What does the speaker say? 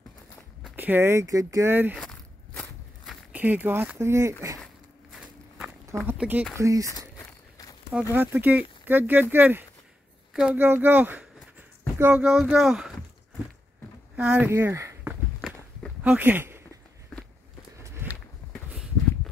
Okay, good, good. Okay, go out the gate. Go out the gate, please. Oh, go out the gate. Good, good, good. Go, go, go. Go, go, go. Out of here. Okay.